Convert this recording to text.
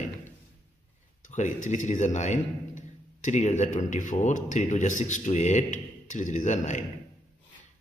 तो करिए 3 3 ज़ा 9, 3 8 ज़ा 24, 3 2 ज़ा 6 2 8, 3 3 ज़ा 9।